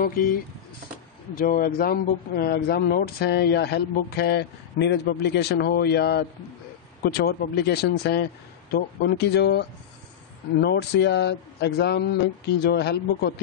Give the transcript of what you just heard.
की जो exam book, exam notes हैं या हेल्प बुक है, नीरज पब्लिकेशन हो या कुछ और पब्लिकेशंस हैं, तो उनकी जो नोट्स या एग्ज़ाम की जो हेल्प बुक होती।